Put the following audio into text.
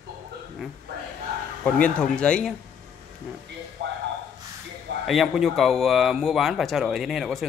Còn nguyên thùng giấy nhé. Anh em có nhu cầu mua bán và trao đổi thì liên hệ có số.